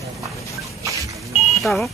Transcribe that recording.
हटाओ।